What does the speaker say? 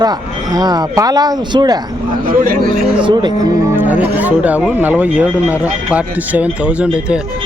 పాలా సూడా? సూడి. అదే సూడావు 47.5, 47,000 అయితే.